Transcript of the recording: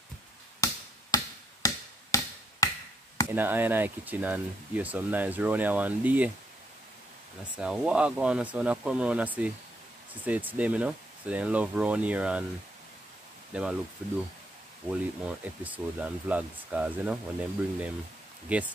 In a I and I kitchen and hear some noise round here one day. And I say, what go on? So when I come round I see say it's them, you know. So they love round here and them I look for do whole heap more episodes and vlogs, cause you know, when they bring them guests.